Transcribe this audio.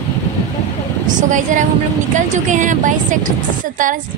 So guys अब हम लोग निकल चुके हैं 22 सेक्टर 17।